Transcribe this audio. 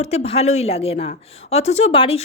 করতে ভালোই লাগে না, অথচ বাড়ির।